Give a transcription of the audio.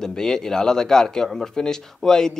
Dambeeyay ilaalada gaarka ee Cumar Finish oo ay.